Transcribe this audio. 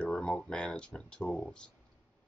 The remote management tools.